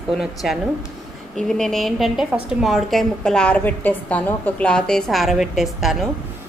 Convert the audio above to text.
వచ్చాను. ఇవి నేను ఏంటంటే ఫస్ట్ మామిడికాయ ముక్కలు ఆరబెట్టేస్తాను, ఒక క్లాత్ వేసి ఆరబెట్టేస్తాను.